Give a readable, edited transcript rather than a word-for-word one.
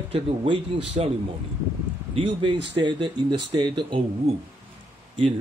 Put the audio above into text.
After the wedding ceremony, Liu Bei stayed in the state of Wu. In